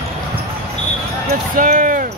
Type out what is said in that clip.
Yes, sir.